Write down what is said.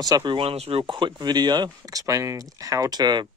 What's up everyone, this real quick video explaining how to